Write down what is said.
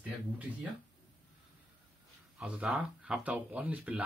Der gute hier. Also da habt ihr auch ordentlich Belag.